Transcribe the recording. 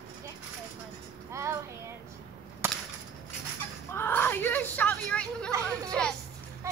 Yeah, okay, fine. Oh, hands. Oh, you just shot me right in the middle of the chest.